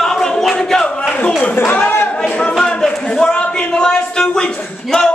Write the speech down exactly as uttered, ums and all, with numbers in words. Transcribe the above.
I don't want to go, I'm going. I made my mind up, because where I've been the last two weeks, no.